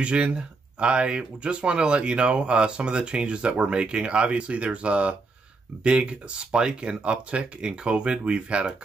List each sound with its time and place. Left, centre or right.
0.0 s speech: right